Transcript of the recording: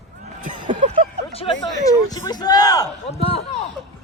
좋은 치고 있어. 좋은 치고 있어.